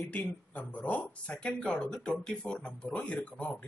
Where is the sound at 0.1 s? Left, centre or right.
Centre.